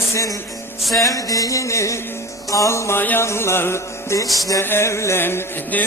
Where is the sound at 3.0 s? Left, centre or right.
Left.